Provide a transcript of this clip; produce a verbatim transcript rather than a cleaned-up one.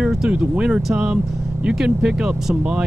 Through the winter time, you can pick up some bikes.